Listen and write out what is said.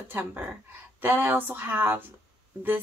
September. Then I also have this.